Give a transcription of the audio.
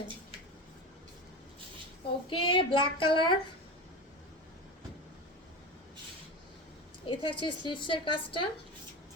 ওকে, black colour, এই থাকছে স্লিভসের কাজটা।